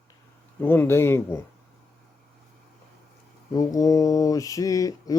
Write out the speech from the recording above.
요건 냉이고, 요것이.